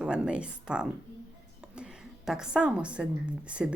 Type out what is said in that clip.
Стан. Так само сидить.